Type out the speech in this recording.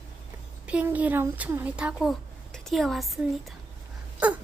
비행기를 엄청 많이 타고 드디어 왔습니다.